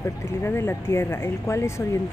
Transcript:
Fertilidad de la tierra, el cual es orientado.